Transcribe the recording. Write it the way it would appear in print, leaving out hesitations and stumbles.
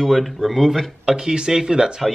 You would remove a key safely. That's how